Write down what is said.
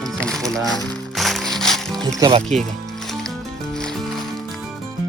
संपवला. इतका बाकी आहे का?